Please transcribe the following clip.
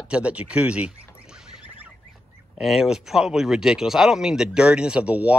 Tub, that jacuzzi. And it was probably ridiculous. I don't mean the dirtiness of the water.